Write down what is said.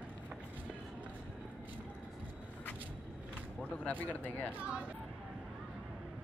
Photography करते हैं क्या?